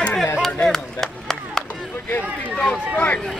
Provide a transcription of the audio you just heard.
Has her name on the back of the jersey.